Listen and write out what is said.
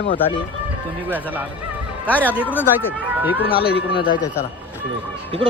होत आली, तू निघूया. चला आता. काय रे, आता इकडून जायचंय, इकडून आलं, इकडून जायचंय. चला इकडून.